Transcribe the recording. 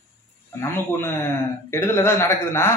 நம்மளுக்கு ஒன்று கெடுதல் ஏதாவது நடக்குதுன்னா.